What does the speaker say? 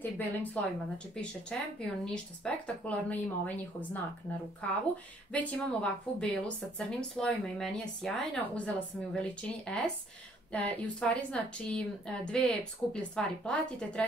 I belim slovima, znači piše Champion, ništa spektakularno, ima ovaj njihov znak na rukavu. Već imam ovakvu belu sa crnim slovima i meni je sjajna, uzela sam je u veličini S. I u stvari, znači, dve skuplje stvari platite, treća